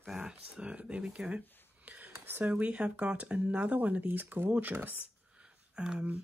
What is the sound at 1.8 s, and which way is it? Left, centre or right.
Whispering, right.